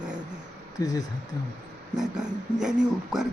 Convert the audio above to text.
तिचीच हत्या होते. नाही का, ज्यांनी उपकार.